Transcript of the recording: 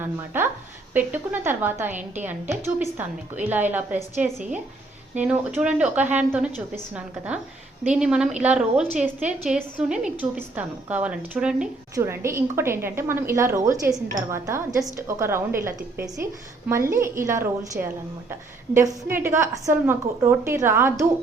అనమాట. పెట్టుకున్న తర్వాత ఏంటి అంటే చూపిస్తాను మీకు. ఇలా ఇలా ప్రెస్ చేసి నేను చూడండి, ఒక హ్యాండ్తోనే చూపిస్తున్నాను కదా. దీన్ని మనం ఇలా రోల్ చేస్తూనే మీకు చూపిస్తాను కావాలంటే. చూడండి చూడండి. ఇంకొకటి ఏంటంటే మనం ఇలా రోల్ చేసిన తర్వాత జస్ట్ ఒక రౌండ్ ఇలా తిప్పేసి మళ్ళీ ఇలా రోల్ చేయాలన్నమాట. డెఫినెట్గా అసలు మాకు రోటీ రాదు.